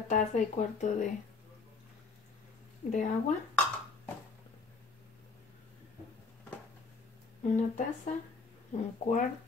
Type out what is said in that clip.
Taza y cuarto de agua. Una taza, un cuarto.